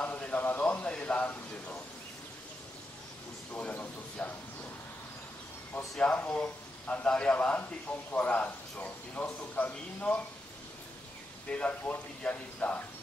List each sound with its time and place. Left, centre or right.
0.0 s a sound: centre
3.5 s a man's voice: centre
5.9 s a man's voice: centre
11.4 s speech: centre